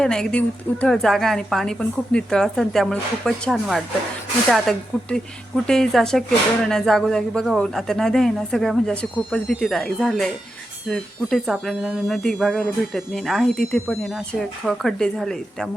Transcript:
ना अगदी उथळ जागा आणि पाणी पण खूप नितळ असतं आणि त्यामुळे खूपच छान वाटतं. नाही तर आता कुठेही जा शक्यतो ना जागोजागी बघा, आता नद्या आहे ना सगळ्या म्हणजे असे खूपच भीतीदायक झालं आहे. कुठेच आपल्याला नदी बघायला भेटत नाही आणि आहे तिथे पण आहे ना असे खड्डे झाले त्यामुळे.